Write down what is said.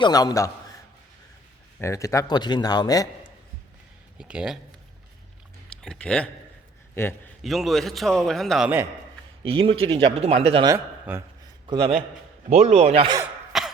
나옵니다. 예, 이렇게 닦아 드린 다음에 이렇게 예, 이 정도의 세척을 한 다음에 이 이물질이 이제 묻으면 안 되잖아요. 예. 그 다음에 뭘로 하냐?